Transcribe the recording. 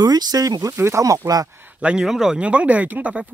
Rưỡi xi, 1,5 lít thảo mộc là nhiều lắm rồi. Nhưng vấn đề chúng ta phải.